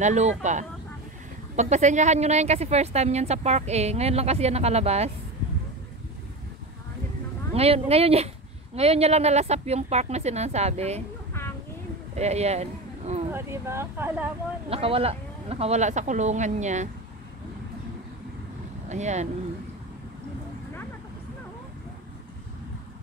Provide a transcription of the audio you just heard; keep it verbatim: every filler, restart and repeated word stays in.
Naloka. Pagpasensyahan nyo na yan kasi first time yan sa park eh. Ngayon lang kasi yan nakalabas. Ngayon, ngayon niya, ngayon niya lang nalasap yung park na sinasabi. Kaya yan. Oh. Oh, diba? Akala mo, no? Nakawala, nakawala sa kulungan niya. Ayan. Mm.